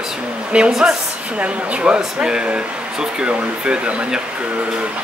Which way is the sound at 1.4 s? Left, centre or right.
Right.